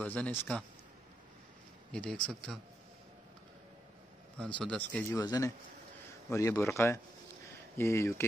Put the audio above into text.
वज़न है इसका, ये देख सकते हो 510 kg वज़न है। और ये बुरक़ा है, ये यूके।